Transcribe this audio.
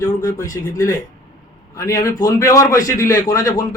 काही पैसे घेतलेले आहे आणि आम्ही फोनपेवर पैसे दिले आहे. कोणाच्या फोनपे?